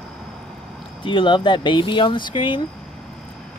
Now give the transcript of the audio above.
Do you love that baby on the screen?